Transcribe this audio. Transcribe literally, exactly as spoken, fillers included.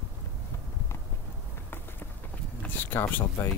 Het is Kaapstad bij.